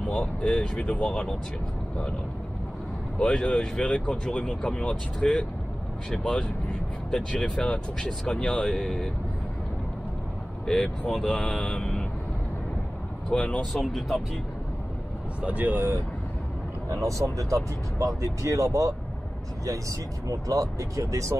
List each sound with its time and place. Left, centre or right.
0.0 s speech: left
3.2 s speech: centre
8.7 s speech: centre
10.7 s speech: centre
13.3 s speech: left
13.7 s speech: centre
15.4 s speech: right
17.0 s speech: right
20.4 s speech: right